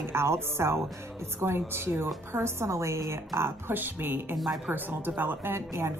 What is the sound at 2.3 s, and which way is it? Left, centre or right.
A woman's voice, right.